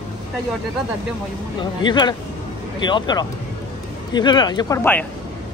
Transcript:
တၢ်ယီၤတဲတၢ်သးဒဲမး ယမူ ဟံးဖျၢၣ်လၢ က့ၤအီၣ်ဖျၢၣ်လီၤ, ဟံးဖျၢၣ်ဖျၢၣ် ယကွၢ်တဘၣ်ယၤ.